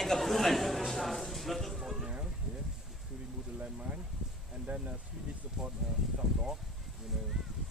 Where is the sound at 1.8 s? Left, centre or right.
Centre.